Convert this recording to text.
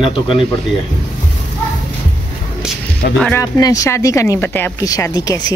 मेहनत तो करनी पड़ती है। और आपने शादी का नहीं बताया, आपकी शादी कैसी?